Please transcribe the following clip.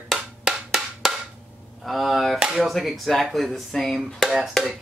It feels like exactly the same plastic.